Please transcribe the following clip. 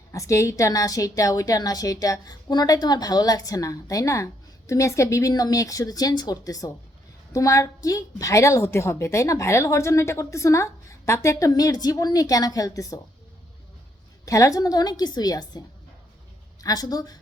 আজকে এইটা না সেইটা, ওইটা না সেইটা, কোনোটাই তোমার ভালো লাগছে না, তাই না? তুমি আজকে বিভিন্ন মেয়েকে শুধু চেঞ্জ করতেছো। তোমার কি ভাইরাল হতে হবে, তাই না? ভাইরাল হওয়ার জন্য এটা করতেছো না? তাতে একটা মেয়ের জীবন নিয়ে কেন খেলতেছো? খেলার জন্য তো অনেক কিছুই আছে। আর শুধু।